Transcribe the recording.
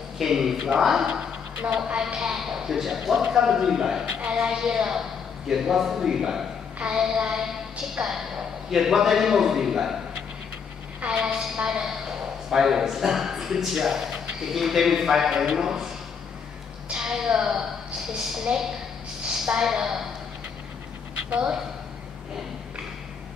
Can you fly? No, I can't. Good job. What color do you like? I like yellow. Good. What food do you like? I like chicken. Good. What animals do you like? I like spider. Spiders. Good job. Can you tell me five animals? Tiger, snake, spider, bird. And?